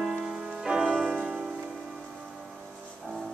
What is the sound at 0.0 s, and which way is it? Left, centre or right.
Music, centre.